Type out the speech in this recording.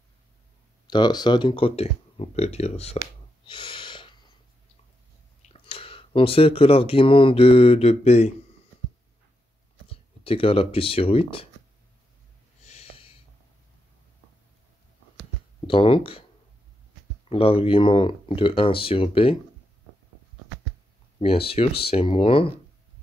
Ça d'un côté, on peut dire ça. On sait que l'argument de B est égal à pi sur 8. Donc, l'argument de 1 sur B, bien sûr, c'est moins.